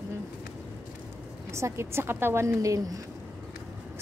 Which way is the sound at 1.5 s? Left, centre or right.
Right.